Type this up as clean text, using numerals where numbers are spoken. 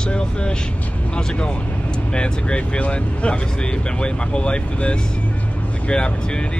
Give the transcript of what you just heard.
Sailfish. How's it going? Man, it's a great feeling. Obviously, I've been waiting my whole life for this. It's a great opportunity.